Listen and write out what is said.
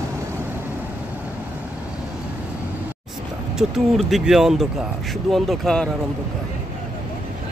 চতুর্দিক দিয়ে অন্ধকার, শুধু অন্ধকার আর অন্ধকার।